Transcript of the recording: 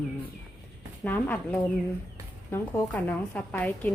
น้ำอัดลม น้องโคกกับน้องสไปซ์กิน